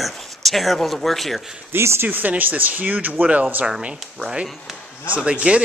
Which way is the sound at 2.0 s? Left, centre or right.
Right.